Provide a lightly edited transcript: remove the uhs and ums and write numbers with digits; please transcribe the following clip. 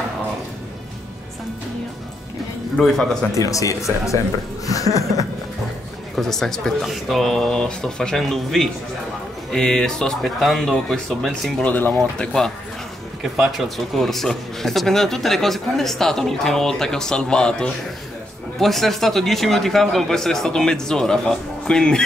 Santino. Lui fa da Santino, sì, sempre. Cosa stai aspettando? Sto facendo un V e sto aspettando questo bel simbolo della morte qua che faccio al suo corso. Sto pensando a tutte le cose. Quando è stata l'ultima volta che ho salvato? Può essere stato 10 minuti fa come può essere stato mezz'ora fa. Quindi.